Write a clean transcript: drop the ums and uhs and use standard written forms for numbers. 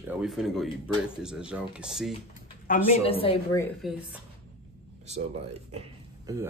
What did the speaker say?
Yeah, we finna go eat breakfast, as y'all can see. I meant to say breakfast. So like,